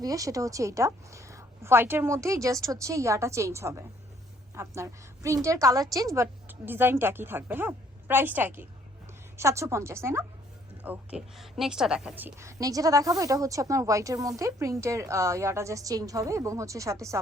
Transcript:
সেটা হচ্ছে এইটা হোয়াইটের মধ্যেই জাস্ট হচ্ছে ইয়াটা চেঞ্জ হবে, আপনার প্রিন্টের colour change, but ডিজাইনটা একই থাকবে। হ্যাঁ, প্রাইসটা একই, 750, তাই না? ওকে, নেক্সটটা দেখাচ্ছি। নেক্সট যেটা দেখাবো এটা হচ্ছে আপনার হোয়াইটের মধ্যে প্রিন্টের ইয়াটা জাস্ট চেঞ্জ হবে এবং হচ্ছে সাথে।